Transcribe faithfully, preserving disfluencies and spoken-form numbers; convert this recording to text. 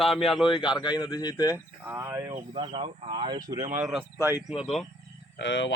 आम्ही आलोय गारगाई नदीच्या इथे. हा आहे ओगदा गाव, हा आहे सूर्यमाळ रस्ता इथून जातो. अं,